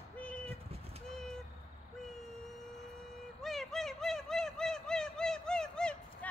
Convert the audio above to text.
Weave, weave, weave, weave, weave, weave, weave, weave, weave, weave, weave, weave.